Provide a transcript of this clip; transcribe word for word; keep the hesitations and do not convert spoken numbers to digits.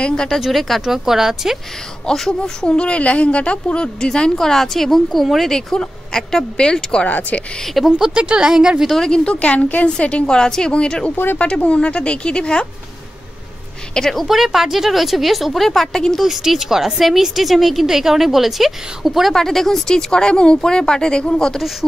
লেহেঙ্গাটা জুড়ে কাটওয়ার্ক করা আছে। অসম্ভব সুন্দর এই লেহেঙ্গাটা, পুরো ডিজাইন করা আছে এবং কোমরে দেখুন একটা বেল্ট করা আছে এবং প্রত্যেকটা লেহেঙ্গার ভিতরে কিন্তু can can setting করা আছে। এবং এটার উপরে পাটে ওড়নাটা দেখিয়ে দিই ভাইয়া। এটার উপরের পার্ট যেটা রয়েছে ভিউয়ার্স, উপরের পার্টটা কিন্তু স্টিচ করা, সেমি স্টিচ, আমি কিন্তু এই কারণে বলেছি। উপরের পার্টে দেখুন স্টিচ করা এবং উপরের পার্টে দেখুন কতটা।